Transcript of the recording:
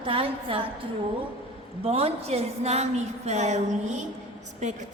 Tańca Tru, bądźcie z nami w pełni.